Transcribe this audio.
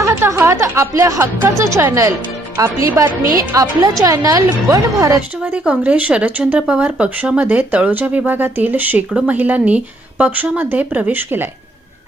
पाहत आहात आपल्या हक्काचं चॅनल, आपली बातमी, आपलं चॅनल वन भारत. राष्ट्रवादी काँग्रेस शरदचंद्र पवार पक्षामध्ये तळोजा विभागातील शेकडो महिलांनी पक्षामध्ये प्रवेश केलाय.